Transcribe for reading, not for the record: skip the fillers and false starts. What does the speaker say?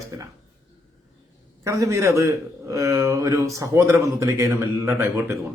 കാരണം മീര അത് ഒരു സഹോദര ബന്ധത്തിലേക്ക് അതിനെ മെല്ലെ ഡൈവേർട്ട് ചെയ്തുകൊണ്ട്.